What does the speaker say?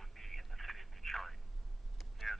Would be in the city of Detroit, near.